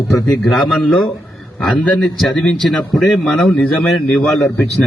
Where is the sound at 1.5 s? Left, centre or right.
Centre.